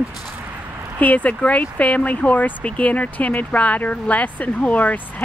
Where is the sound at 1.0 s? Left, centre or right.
Left.